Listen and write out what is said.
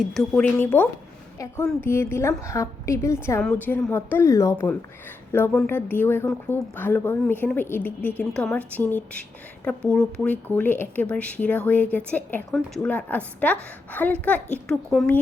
সিদ্ধ করে নিব। এখন দিয়ে দিলাম হাফ টেবিল চামচের মতো লবণ। লবণটা দিয়েও এখন খুব ভালোভাবে মেখে নেবে। এদিক দিয়ে কিন্তু আমার চিনিটা পুরোপুরি গলে একেবারে শিরা হয়ে গেছে। এখন চুলার আঁচটা হালকা একটু কমিয়ে।